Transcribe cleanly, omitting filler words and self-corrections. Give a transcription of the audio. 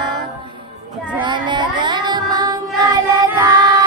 Jana Gana.